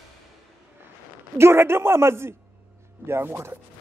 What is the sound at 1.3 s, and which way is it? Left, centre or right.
A man's voice, right.